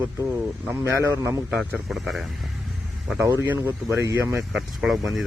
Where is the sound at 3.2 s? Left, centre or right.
Right.